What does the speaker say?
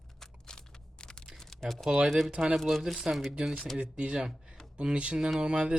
Ya kolayda bir tane bulabilirsem videonun için editleyeceğim. Bunun içinde normalde